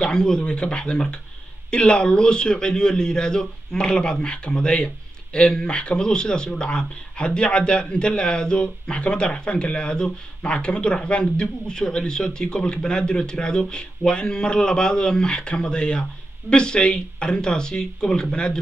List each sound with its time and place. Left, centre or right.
0.0 s a man's voice: centre